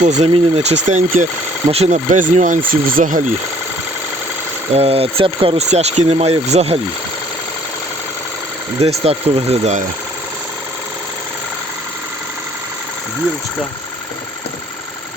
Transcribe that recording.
Замінене чистеньке, машина без нюансів взагалі. Цепка розтяжки немає взагалі. Десь так то виглядає. Бірочка.